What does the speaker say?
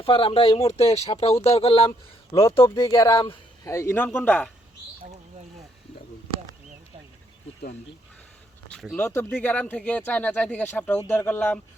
আমরা এই মুহূর্তে সাপটা উদ্ধার করলাম লতব্দি গ্রাম, ইনন কোনটা? লতব্দি গ্রাম থেকে চায়না চাই থেকে সাপটা উদ্ধার করলাম।